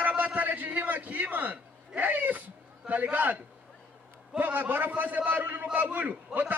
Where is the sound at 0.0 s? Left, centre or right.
Right.